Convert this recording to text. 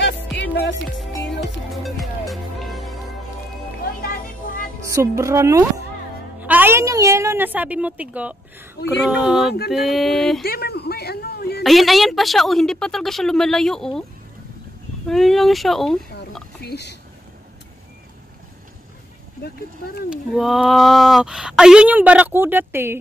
As in, mga 6 kilos siguro yan. Sobra, no? Ah, ayan yung yellow na sabi mo, Tigo. Oh, yellow, ang ganda. Grabe. Hindi, may ano, yellow. Ayan, ayan pa siya, oh. Hindi pa talaga siya lumalayo, oh. Ayun lang siya, oh. Parrot fish. Bakit parang Wow. Ayun yung barakuda, te.